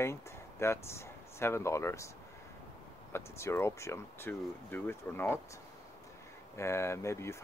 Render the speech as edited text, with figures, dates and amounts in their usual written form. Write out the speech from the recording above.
That's $7, but it's your option to do it or not. Maybe you